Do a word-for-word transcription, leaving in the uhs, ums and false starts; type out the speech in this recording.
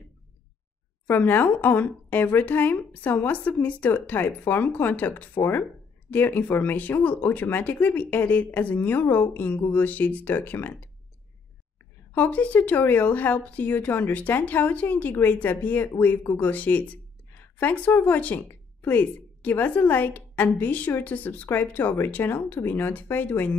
From now on, every time someone submits the Typeform contact form, their information will automatically be added as a new row in Google Sheets document. Hope this tutorial helped you to understand how to integrate Zapier with Google Sheets. Thanks for watching. Please give us a like and be sure to subscribe to our channel to be notified when